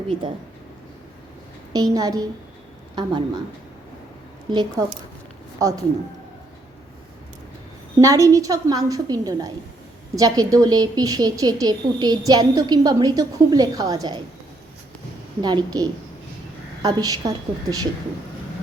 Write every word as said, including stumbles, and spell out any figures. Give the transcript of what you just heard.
কবিতা এই নারী আমার মা, লেখক অতনু। নারী নিছক মাংসপিণ্ড নয়, যাকে দোলে পিষে চেটে পুটে জ্যান্ত কিংবা মৃত খুবলে খাওয়া যায়। নারীকে আবিষ্কার করতে শেখো।